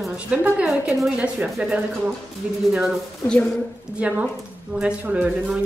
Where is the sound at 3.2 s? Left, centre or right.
Left.